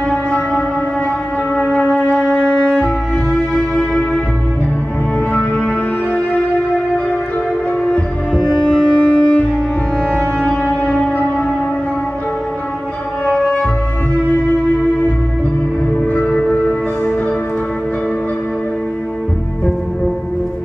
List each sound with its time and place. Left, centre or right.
0.3 s music: left
1.7 s music: centre
8.6 s music: centre
10.7 s music: centre
16.3 s music: centre